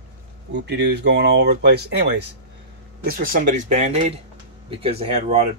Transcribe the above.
Whoop-de-doos going all over the place. Anyways, this was somebody's Band-Aid because they had rotted